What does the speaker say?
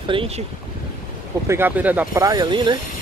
Frente, vou pegar a beira da praia ali, né?